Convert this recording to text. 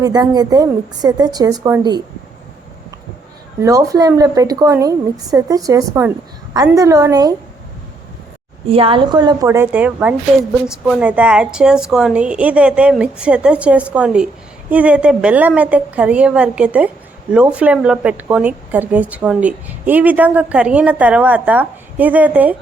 విధంగా అయితే మిక్స్ అయితే చేసుకోండి. లో ఫ్లేమ్లో పెట్టుకొని మిక్స్ అయితే చేసుకోండి. అందులోనే యాలకుల పొడి అయితే 1 టేబుల్ స్పూన్ అయితే యాడ్ చేసుకొని ఇదైతే మిక్స్ అయితే చేసుకోండి. ఇదైతే బెల్లం అయితే కరిగే వరకు అయితే లో ఫ్లేమ్లో పెట్టుకొని కరిగించుకోండి. ఈ విధంగా కరిగిన తర్వాత ఇదైతే.